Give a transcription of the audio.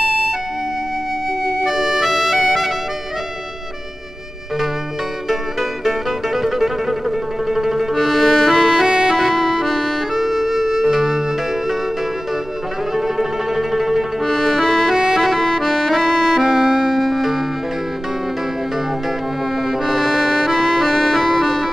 (no speech)